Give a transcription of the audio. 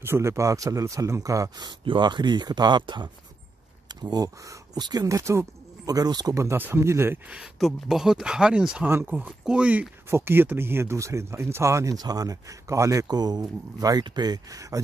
रसूल पाक सल्लल्लाहु अलैहि वसल्लम का जो आखिरी खिताब था वो उसके अंदर तो अगर उसको बंदा समझ ले तो बहुत हर इंसान को कोई फ़ौक़ियत नहीं है दूसरे इंसान, इंसान इंसान है, काले को वाइट पे।